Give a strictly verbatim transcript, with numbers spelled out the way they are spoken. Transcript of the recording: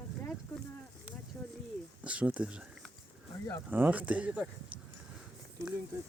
Дядько на, на чолі. Що ти вже? А я Ах ти. Так. Туленько.